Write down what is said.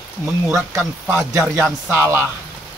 Menguratkan fajar yang salah.